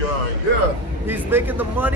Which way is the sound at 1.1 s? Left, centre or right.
Centre.